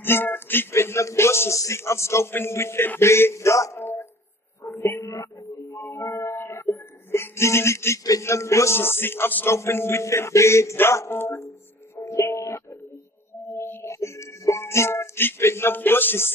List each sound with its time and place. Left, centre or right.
0.0 s speech: left
4.6 s a sound: left
5.0 s music: left
5.8 s music: left
8.2 s speech: left
8.7 s music: left
9.6 s speech: left
10.8 s music: left
12.0 s music: left
13.5 s music: left